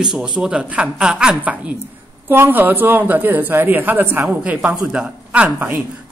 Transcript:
所说的暗反应，光合作用的电子传递链，它的产物可以帮助你的暗反应。